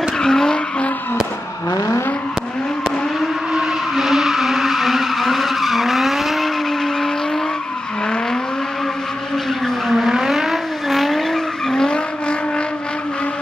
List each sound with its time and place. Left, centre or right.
0.2 s vehicle: centre
3.9 s vehicle: centre
9.8 s vehicle: centre
11.3 s vehicle: centre
11.9 s vehicle: left